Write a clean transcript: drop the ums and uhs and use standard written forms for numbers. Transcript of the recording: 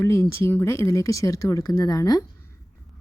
ഇഞ്ചിയും കൂടെ ഇതിലേക്ക് ചേർത്ത് കൊടുക്കുന്നതാണ്.